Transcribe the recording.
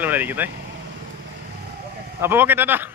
ഇവിടെ ഇരിക്കുന്നത്. അപ്പോൾ ഓക്കെ ടാറ്റാ.